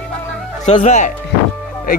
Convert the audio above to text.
सोच भाई।